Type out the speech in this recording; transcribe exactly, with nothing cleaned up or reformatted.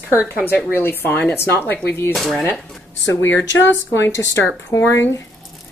Curd comes out really fine. It's not like we've used rennet. So we are just going to start pouring.